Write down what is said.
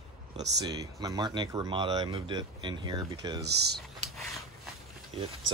Let's see, my Martinenca Ramada, I moved it in here because it